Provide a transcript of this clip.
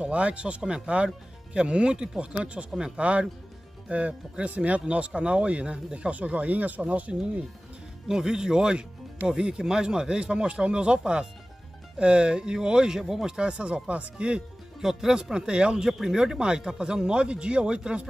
Like, seus comentários, que é muito importante seus comentários para o crescimento do nosso canal aí, né? Deixar o seu joinha, acionar o sininho aí. No vídeo de hoje, eu vim aqui mais uma vez para mostrar os meus alfaces. E hoje eu vou mostrar essas alfaces aqui, que eu transplantei ela no dia 1º de maio. Tá fazendo 9 dias hoje.